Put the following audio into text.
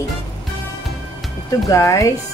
Ito guys.